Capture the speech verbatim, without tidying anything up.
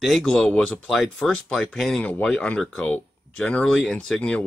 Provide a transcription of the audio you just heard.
Dayglo was applied first by painting a white undercoat, generally Insignia.